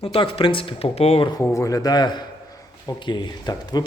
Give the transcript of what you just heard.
Ну так, в принципі, по поверху виглядає окей. Так, ви.